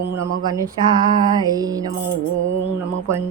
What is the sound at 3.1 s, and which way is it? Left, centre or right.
Mantra, centre.